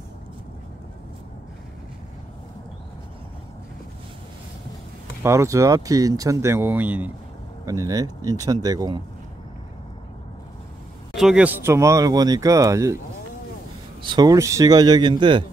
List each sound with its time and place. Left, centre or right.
5.2 s speech: centre
11.1 s speech: centre
14.0 s speech: centre